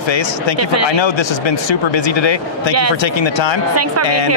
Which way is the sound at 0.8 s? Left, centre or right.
Left.